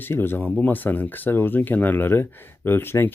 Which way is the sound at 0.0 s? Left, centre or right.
Left.